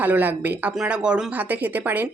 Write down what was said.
ভালো লাগবে। আপনারা গরম ভাতে খেতে পারেন।